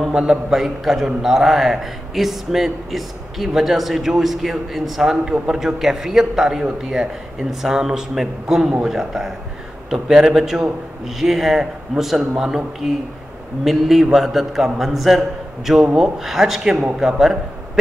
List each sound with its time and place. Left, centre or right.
0.1 s a man's voice: centre